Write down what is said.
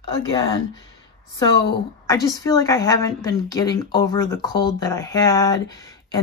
Again. So I just feel like I haven't been getting over the cold that I had. And